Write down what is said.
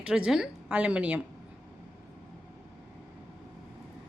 Nitrogen, aluminium.